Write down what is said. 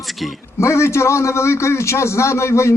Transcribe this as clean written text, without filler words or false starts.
Ми ветерани Великої Вітчизняної війни.